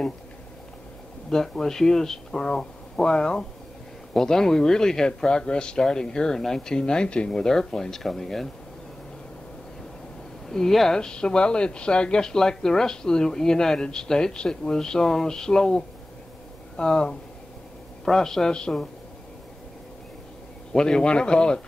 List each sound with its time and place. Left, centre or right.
1.3 s speech: centre
10.5 s speech: centre
20.7 s a man's voice: centre